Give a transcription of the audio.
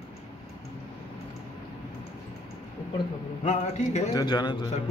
ऊपर था। हाँ ठीक है, जाना तो।